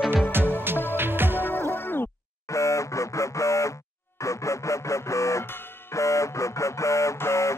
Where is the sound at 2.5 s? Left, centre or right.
Left.